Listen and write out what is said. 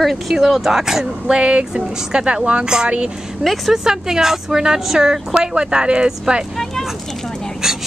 Her cute little dachshund legs, and she's got that long body mixed with something else. We're not sure quite what that is, but